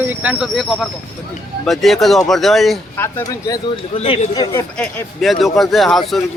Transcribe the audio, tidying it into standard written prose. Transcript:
એક 300 એક ઓફર તો બધી. બધી એક જ ઓફર છે ભાઈ. 700 રૂપિયા જે જોઈ લીધું, બે દુકાન. બે દુકાન છે, 700 રૂપિયા.